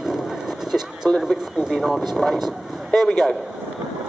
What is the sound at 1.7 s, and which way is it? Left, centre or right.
Speech, centre.